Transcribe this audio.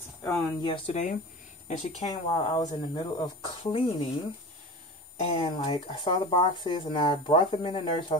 On yesterday, and she came while I was in the middle of cleaning, and like I saw the boxes and I brought them in the nursery.